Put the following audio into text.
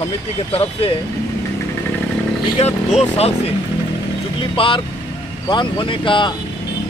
समिति के तरफ से विगत 2 साल से जुबली पार्क बंद होने का।